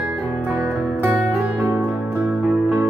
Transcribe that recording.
(no speech)